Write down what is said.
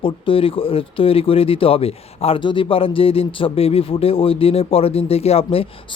তৈরি তৈরি করে দিতে হবে। আর যদি পারেন যেই দিন বেবি ফুটে ওই দিনের পরের দিন থেকে আপনি।